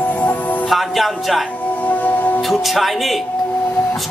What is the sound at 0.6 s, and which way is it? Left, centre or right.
Speech, centre.